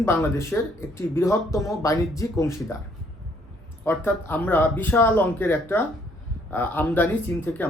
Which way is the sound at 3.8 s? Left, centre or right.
Centre.